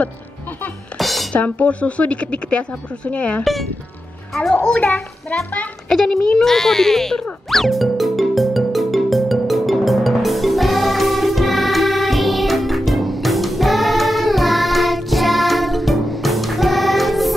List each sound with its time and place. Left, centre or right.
0.9 s music: centre
1.3 s speech: left
4.6 s speech: left
5.9 s music: centre